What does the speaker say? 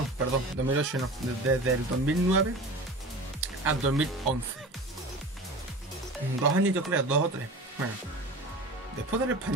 Perdón, 2008 no, desde el 2009 al 2011. 2 años yo creo, dos o tres. Bueno, después del